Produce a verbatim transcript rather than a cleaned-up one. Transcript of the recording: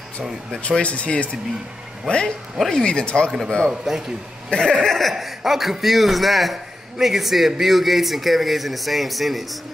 So the choice is his to be, what? What are you even talking about? Bro, thank you. I'm confused now. Nigga said Bill Gates and Kevin Gates in the same sentence.